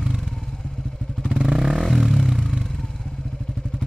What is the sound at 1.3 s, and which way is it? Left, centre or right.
Vehicle, centre.